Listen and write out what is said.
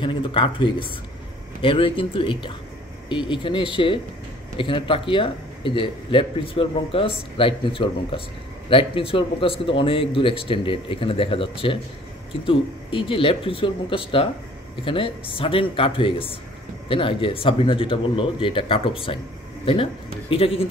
এখানে কিন্তু কাট হয়ে গেছে। এরওয়ে কিন্তু এইটা, এখানে এসে এখানে ট্রাকিয়া, এই যে left principal bronchus, right principal bronchus, right principal bronchus কিন্তু অনেক দূর এক্সটেন্ডেড এখানে দেখা যাচ্ছে, কিন্তু এই যে লেফট প্রিন্সিপাল ব্রঙ্কাসটা এখানে সাডেন কাট হয়ে গেছে, তাই না? এই যে সাবরিনা যেটা বললো যে এটা cut off sign, তাই না? এটাকে কিন্তু।